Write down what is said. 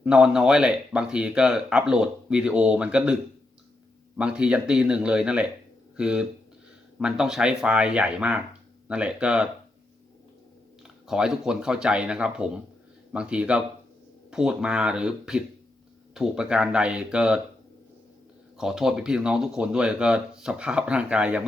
นอนน้อยแหละ บางทีก็อัปโหลดวิดีโอมันก็ดึก บางทียันตี 1เลยนั่นแหละ คือมันต้องใช้ไฟล์ใหญ่มาก นั่นแหละก็ ขอให้ทุกคนเข้าใจนะครับผม บางทีก็พูดมาหรือผิดถูกประการใดก็ขอโทษพี่ๆน้องๆทุกคนด้วยก็สภาพร่างกายยังไม่